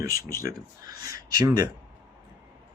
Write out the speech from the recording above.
Dedim. Şimdi.